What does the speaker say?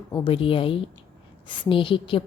ഉപരിയായി.